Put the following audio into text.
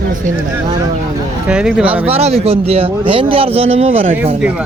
এদিক দিয়ে বাড়াবি। বাড়াবি কোন দিয়া? হেন আর জন্মও বাড়াই পারে না।